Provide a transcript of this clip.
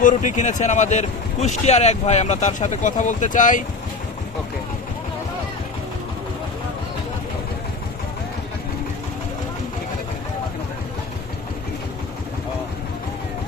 গরুটি কিনেছেন আমাদের কুষ্টিয়ার এক ভাই, আমরা তার সাথে কথা বলতে চাই। ওকে।